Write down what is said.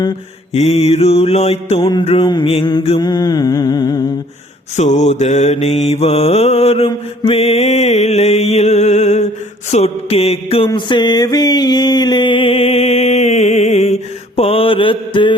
இருளாய் தோன்றும் எங்கும் சோதனை வரும் வேளையில் சொற்கேக்கும் செவியிலே பாரத்து.